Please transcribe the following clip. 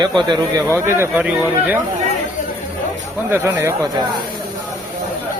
71 રૂપિયા ભાવ છે. કરી વાળું છે, 1571.